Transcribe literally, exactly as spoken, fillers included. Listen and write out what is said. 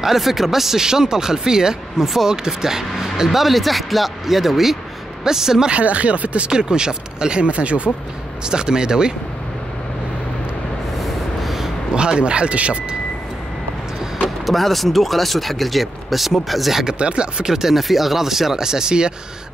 على فكرة بس الشنطة الخلفية من فوق تفتح، الباب اللي تحت لا يدوي، بس المرحلة الأخيرة في التسكير يكون شفط. الحين مثلا شوفوا استخدمه يدوي، وهذه مرحلة الشفط. طبعا هذا صندوق الأسود حق الجيب، بس مو زي حق الطيارات، لا، فكرته انه في اغراض السيارة الأساسية.